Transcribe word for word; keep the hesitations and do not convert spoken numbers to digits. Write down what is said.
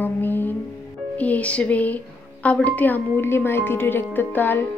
ആമീൻ. യേശുവേ, അവിടുത്തെ അമൂല്യമായ തിരുരക്തത്താൽ.